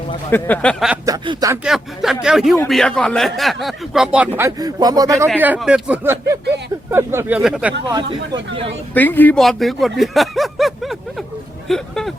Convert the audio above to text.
จานแก้วจานแก้วหิ้วเบียร์ก่อนเลย ความปลอดภัยความปลอดภัยของเบียร์เด็ดสุดเลย เบียร์เลย ติ๋งคีย์บอร์ดถือขวดเบียร์